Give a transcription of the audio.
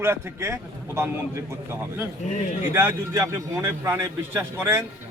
থেকে প্রধানমন্ত্রী করতে হবে। এটা যদি আপনি মনে প্রাণে বিশ্বাস করেন।